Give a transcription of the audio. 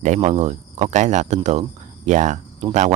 Để mọi người có cái là tin tưởng và chúng ta.